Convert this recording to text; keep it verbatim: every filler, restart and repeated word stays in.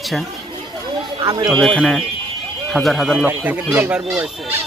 তবে এখানে হাজার হাজার লক্ষ লক্ষ লোক।